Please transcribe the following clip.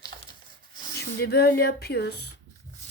Şimdi böyle yapıyoruz.